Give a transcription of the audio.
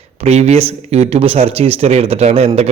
Previous YouTube search history എടുത്തിട്ടാണ് എന്തൊക്കെ.